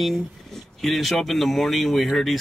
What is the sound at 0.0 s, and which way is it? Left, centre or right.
Speech, centre.